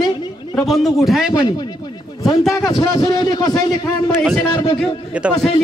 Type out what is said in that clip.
र बन्दुक उठाए पनि जनताका छोराछोरीहरूले कसैले कानमा SLR बोक्यो, कसैले।